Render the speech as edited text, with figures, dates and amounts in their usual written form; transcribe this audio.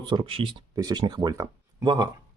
46 тисячних вольта. Вага.